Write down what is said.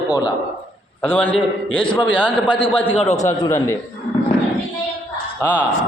చదవండి. యేసుప్రభు ఎలాంటి బతికాడు ఒకసారి చూడండి.